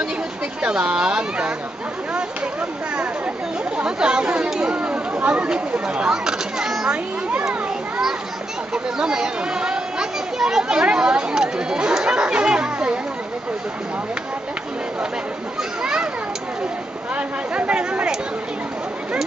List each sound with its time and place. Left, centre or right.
0.6 s speech: right
3.7 s speech: centre
4.7 s speech: right; by 6.9 s centre
8.7 s speech: centre
15.8 s speech: centre
17.1 s speech: right